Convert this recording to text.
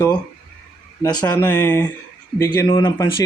Na sana eh, bigyan ho ng pansin.